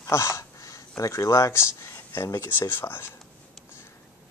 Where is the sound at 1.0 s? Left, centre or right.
Left.